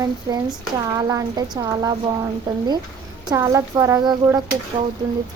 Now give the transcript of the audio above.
Friends, చాలా అంటే చాలా బాగుంటుంది. చాలా త్వరగా కూడా కుక్ అవుతుంది.